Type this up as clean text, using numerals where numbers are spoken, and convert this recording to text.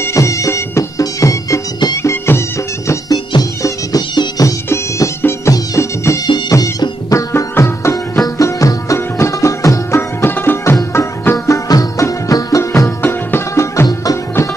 (no speech)